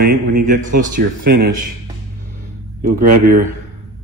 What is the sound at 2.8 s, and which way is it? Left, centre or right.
Speech, right.